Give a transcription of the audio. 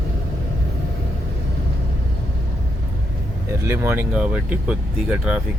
Early morning కాబట్టి కొద్దిగా traffic.